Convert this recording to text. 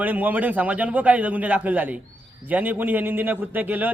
Mohammedan समाजांवर काही गुन्हे दाखल झाले. ज्यांनी कोणी हे निंदनीय कृत्य केलं.